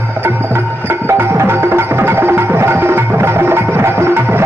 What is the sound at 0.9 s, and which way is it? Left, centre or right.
Music, right.